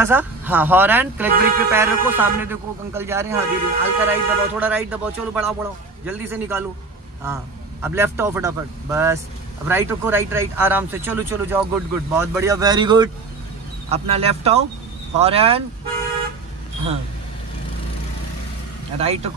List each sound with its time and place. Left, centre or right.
0.0 s speech: centre
7.8 s speech: centre
18.9 s speech: centre